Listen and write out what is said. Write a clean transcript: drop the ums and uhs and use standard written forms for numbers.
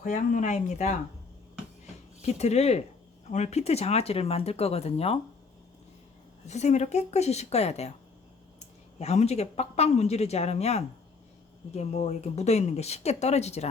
고향 누나입니다. 비트를 오늘 비트 장아찌를 만들 거거든요. 수세미로 깨끗이 씻어야 돼요. 야무지게 빡빡 문지르지 않으면 이게 뭐 이렇게 묻어 있는 게 쉽게 떨어지질.